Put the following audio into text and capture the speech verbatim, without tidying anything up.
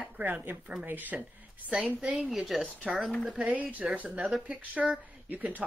Background information. Same thing, you just turn the page. There's another picture. You can talk.